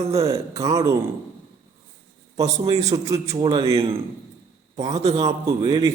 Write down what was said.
காடும் பசுமை சுற்றுச்சூழலின் பாதுகாப்பு வேலி.